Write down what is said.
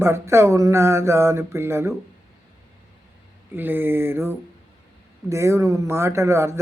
భర్త ఉన్న దాని పిల్లలు లేరు. దేవుని మాటలు అర్థం.